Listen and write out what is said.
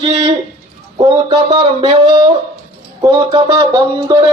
কলকাতার মেয়র কলকাতা বন্দরে।